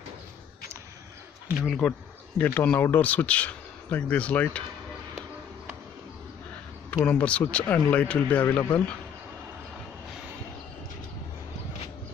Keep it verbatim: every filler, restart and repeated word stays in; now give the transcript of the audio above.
You will go get one outdoor switch like this light. Two number switch and light will be available.